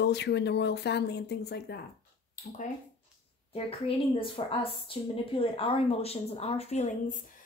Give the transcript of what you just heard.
Go through in the royal family and things like that. Okay? They're creating this for us to manipulate our emotions and our feelings.